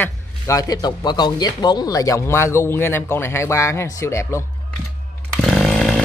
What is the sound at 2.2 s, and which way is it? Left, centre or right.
Speech, left.